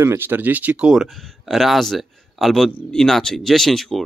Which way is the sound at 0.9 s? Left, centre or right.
Centre.